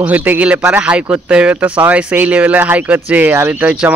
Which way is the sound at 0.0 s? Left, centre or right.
Right.